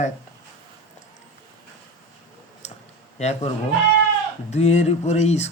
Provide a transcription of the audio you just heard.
করব, দুইয়ের উপরে।